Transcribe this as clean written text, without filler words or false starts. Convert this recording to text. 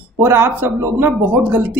और आप सब लोग ना बहुत गलती।